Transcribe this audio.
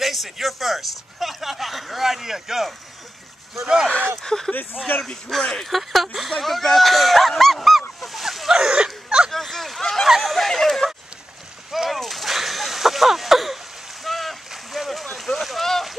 Jason, you're first. Your idea, go. Go. This is gonna be great. This is like the best thing ever.